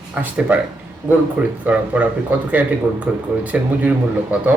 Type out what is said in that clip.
আসতে পারে। গোল্ড খরিদ করার পর আপনি কত ক্যারেটে গোল্ড খরিদ করেছেন, মজুরি মূল্য কত।